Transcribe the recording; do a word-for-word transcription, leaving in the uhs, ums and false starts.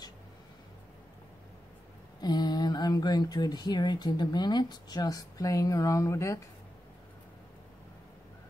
And I'm going to adhere it in a minute, just playing around with it.